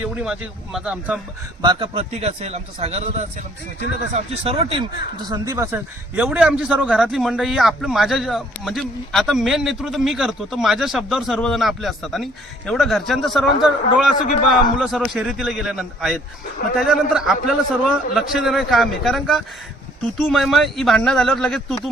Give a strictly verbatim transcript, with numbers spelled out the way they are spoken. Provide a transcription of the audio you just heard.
एवढी माझी माझा आमचा बारका प्रतीक असेल, आमचा सागरदादा असेल, आमचा सचिन दादा असेल, आमची सर्व टीम, आमचा संदीप असेल, एवढी आमची सर्व घरातली मंडळी आपलं माझ्या ज- म्हणजे आता मेन नेतृत्व मी करतो, तर माझ्या शब्दावर सर्वजण आपले असतात. आणि एवढं घरच्यांचा सर्वांचा डोळा असतो की बा- मुलं सर्व शर्यतीला गेल्यानंतर आहेत, मग त्याच्यानंतर आपल्याला सर्व लक्ष देणं काम आहे. कारण का तुतू मैमाय ही भांडणं झाल्यावर लगेच तुतू.